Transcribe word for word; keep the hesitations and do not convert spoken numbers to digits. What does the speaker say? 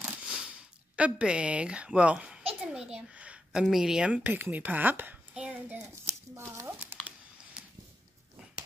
A big, well, It's a medium. A medium Pikmi Pop. And a small.